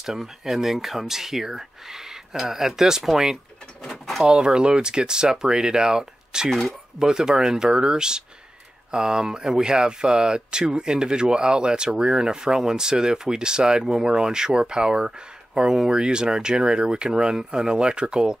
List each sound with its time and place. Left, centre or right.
0.0 s speech: centre
3.8 s drawer open or close: centre
4.2 s speech: centre